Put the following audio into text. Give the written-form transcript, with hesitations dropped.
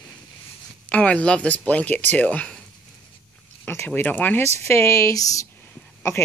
Oh, I love this blanket too. Okay, we don't want his face. Okay,